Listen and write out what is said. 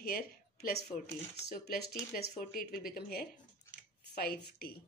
Here plus 4t. So plus t plus 4t, it will become here 5t.